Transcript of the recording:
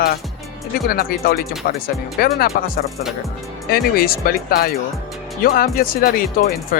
Hindi ko na nakita ulit yung paresan yun. Pero napakasarap talaga nun. Anyways, balik tayo. Yung ambience nila rito, in